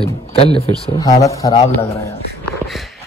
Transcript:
कर ले फिर से। हालत खराब लग रहा है यार।